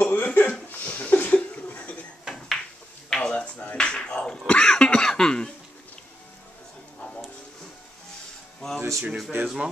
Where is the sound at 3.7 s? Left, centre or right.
Centre.